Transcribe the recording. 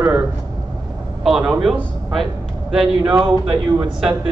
Polynomials, right? Then you know that you would set